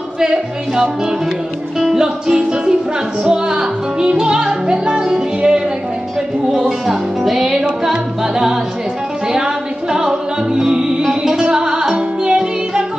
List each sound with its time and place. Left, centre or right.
0.2 s music: centre
6.9 s music: centre